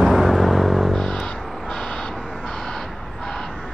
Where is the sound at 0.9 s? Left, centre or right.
Left.